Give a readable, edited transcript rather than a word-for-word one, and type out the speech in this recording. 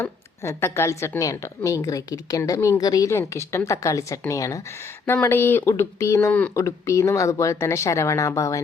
തക്കാളി ചട്നിയാണ് കേട്ടോ. മീൻകറിയൊക്കെ ഇരിക്കുന്നുണ്ട്. മീൻകറിയിലും എനിക്കിഷ്ടം തക്കാളി ചട്നിയാണ്. നമ്മുടെ ഈ ഉടുപ്പിന്നും അതുപോലെ തന്നെ ശരവണ ഭവൻ.